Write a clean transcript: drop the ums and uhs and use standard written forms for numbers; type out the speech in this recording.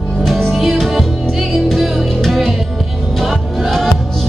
So you've been digging through your dread and water runs.